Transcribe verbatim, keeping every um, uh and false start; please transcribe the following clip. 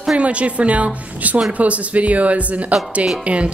Pretty much it for now. Just wanted to post this video as an update and